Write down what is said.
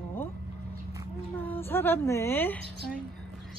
얼마나 살았네. 아이.